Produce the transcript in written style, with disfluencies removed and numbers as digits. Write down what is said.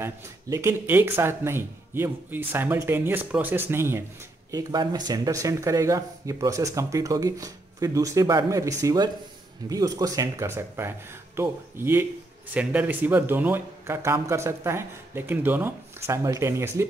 है, लेकिन एक साथ नहीं, ये साइमल्टेनियस प्रोसेस नहीं है। एक बार में सेंडर सेंड करेगा, ये प्रोसेस कंप्लीट होगी, फिर दूसरे बार में रिसीवर भी उसको सेंड कर सकता है। तो ये सेंडर रिसीवर दोनों का काम कर सकता है, लेकिन दोनों साइमल्टेनियसली।